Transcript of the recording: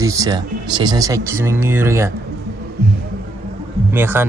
Pozitsiya 88 mingga yurgan. Mexanik.